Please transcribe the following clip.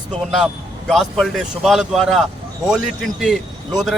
ఉన్నాం. Gospel day శుభాల ద్వారా Holi Trinity Lutheran.